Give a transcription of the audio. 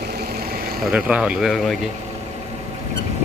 അവിടെ ട്രാവലർ നോക്കി.